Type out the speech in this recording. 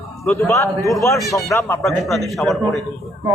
নতুবা দুর্বার সংগ্রাম আমরা গোটা দেশ আবার করে তুলব।